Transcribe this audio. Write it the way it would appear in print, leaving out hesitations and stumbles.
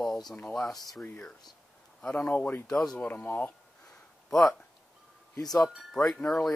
Balls in the last 3 years. I don't know what he does with them all, but he's up bright and early.